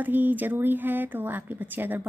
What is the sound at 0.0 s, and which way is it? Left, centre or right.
A woman's voice, right.